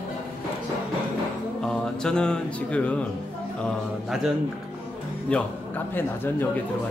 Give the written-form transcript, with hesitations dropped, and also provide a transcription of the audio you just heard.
저는 지금 나전역, 카페 나전역에 들어왔.